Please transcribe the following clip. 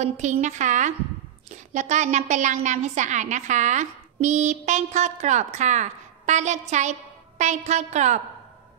ทิ้งนะคะ แล้วก็นำไปล้างน้ำให้สะอาดนะคะ มีแป้งทอดกรอบค่ะ ป้าเลือกใช้แป้งทอดกรอบ